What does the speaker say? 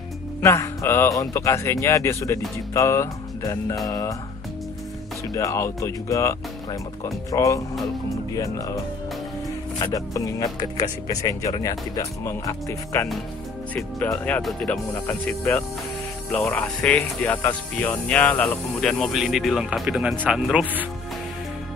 Nah, untuk AC-nya dia sudah digital dan sudah auto juga, climate control. Lalu kemudian ada pengingat ketika si passengernya tidak mengaktifkan seat beltnya atau tidak menggunakan seat belt, blower AC di atas spionnya. Lalu kemudian mobil ini dilengkapi dengan sunroof.